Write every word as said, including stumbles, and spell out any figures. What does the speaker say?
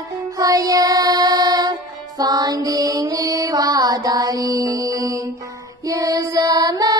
Higher, finding new darling. Yüzüme.